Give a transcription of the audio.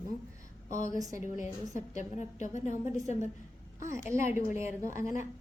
August അടിപൊളിയായിരുന്നു. September, October, November, December എല്ലാം അടിപൊളിയായിരുന്നു. അങ്ങനെ.